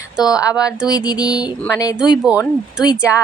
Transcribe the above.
তো আবার দুই দিদি মানে দুই বোন, দুই যা।